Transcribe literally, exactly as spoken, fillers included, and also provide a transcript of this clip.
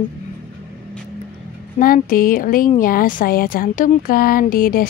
Nanti linknya saya cantumkan di deskripsi.